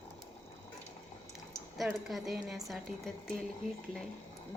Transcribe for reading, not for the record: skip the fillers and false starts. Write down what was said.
तडका देण्यासाठी तर तेल घेतलं आहे.